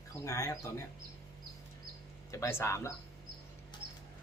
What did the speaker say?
ข้าวงายครับตอนเนี้ย จะบ่าย 3 แล้ว